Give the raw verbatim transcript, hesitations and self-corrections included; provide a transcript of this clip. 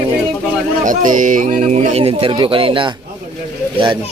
Ating in-interview kanina. Yan.